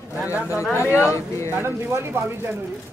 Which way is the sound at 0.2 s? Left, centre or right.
Centre.